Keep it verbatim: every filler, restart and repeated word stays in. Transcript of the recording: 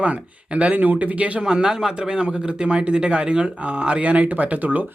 ആണ്. എന്തായാലും നോട്ടിഫിക്കേഷൻ വന്നാൽ മാത്രമേ നമുക്ക് കൃത്യമായിട്ട് ഇതിന്റെ കാര്യങ്ങൾ ആ, അറിയാനായിട്ട് പറ്റത്തുള്ളൂ.